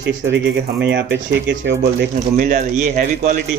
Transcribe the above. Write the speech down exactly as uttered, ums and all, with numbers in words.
इस तरीके के हमें यहाँ पे छः के छः बॉल देखने को मिल जाते हैं। ये हैवी क्वालिटी।